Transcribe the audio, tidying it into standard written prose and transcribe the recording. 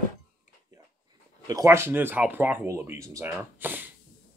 Yeah. The question is, how profitable will it be, Sarah?